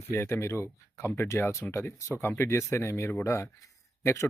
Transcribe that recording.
Fee అయితే మీరు complete చేయాల్సి ఉంటుంది. సో కంప్లీట్ చేస్తేనే మీరు కూడా నెక్స్ట్.